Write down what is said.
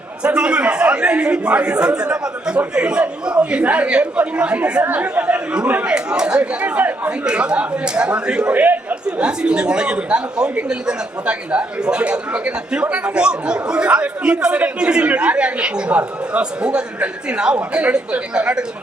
Common. ಆದ್ರೆ ಇಲ್ಲಿ ಪಾಕಿಸ್ತಾನ ಜಿಂದಾಬಾದ್ ಅಂತ. ನಾನು ಕೌಂಟಿಂಗ್ ಅಲ್ಲಿ ನನಗೆ ಗೊತ್ತಾಗಿಲ್ಲ. ನನಗೆ ಅದ್ರ ಬಗ್ಗೆ ನಾನು ತಿಳ್ಕೊಂಡು ಮಾತಾಡ್ತೀನಿ. ಈ ತರ ಘಟನೆಗಳು ಯಾರೇ ಆಗಲಿ ಕೂಗಬಾರ್ದು. ಕೂಗೋದಂತ ನಾವು ಕನ್ನಡದ ಬಗ್ಗೆ, ಕರ್ನಾಟಕದ ಬಗ್ಗೆ.